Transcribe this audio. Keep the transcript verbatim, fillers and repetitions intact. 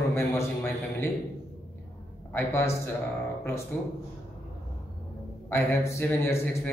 Members in my family. I passed uh, plus two. I have seven years experience.